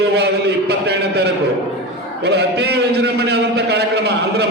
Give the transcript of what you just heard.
27ನೇ ತಾರೀಕು ಒಂದು ಅತಿ ವಿಜೃಂಭಣೆ ಆದಂತ ಕಾರ್ಯಕ್ರಮ. ಅಂದ್ರೆ.